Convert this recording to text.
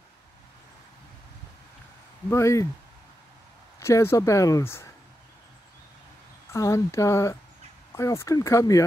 My Jezabels. And I often come here.